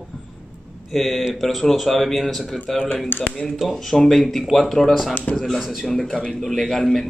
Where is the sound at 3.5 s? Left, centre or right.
Centre.